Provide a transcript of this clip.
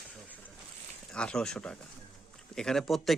1800 টাকা। এখানে প্রত্যেক।